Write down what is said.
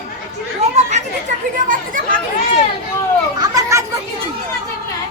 বৌমা ফাঁকি দিচ্ছে, ভিডিও করতেছে, ফাঁকি দিচ্ছে। আমরা কাজ করতেছি।